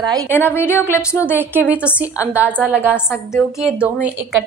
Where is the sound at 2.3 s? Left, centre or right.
Centre.